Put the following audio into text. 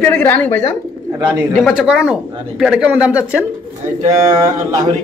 পেয়ারা কি রানিং ভাইজান? রানিং। ডিম বাচ্চা করানো? পেয়ারা কেমন দাম চাচ্ছেন? এটা লাহোরি।